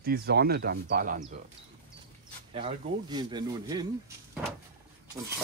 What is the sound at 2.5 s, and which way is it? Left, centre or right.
Speech, right.